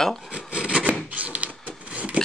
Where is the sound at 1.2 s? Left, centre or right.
Right.